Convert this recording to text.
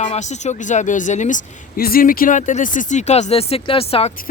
Amaçlı çok güzel bir özelliğimiz. 120 kilometrede sesi ikaz desteklerse aktif.